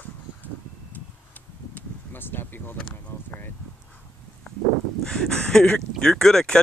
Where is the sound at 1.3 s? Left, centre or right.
Left.